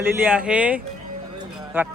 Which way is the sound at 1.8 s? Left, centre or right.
Centre.